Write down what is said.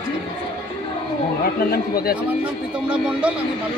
আপনার নাম কি পদে আছেন? আমার নাম প্রীতম রাম মণ্ডল, আমি।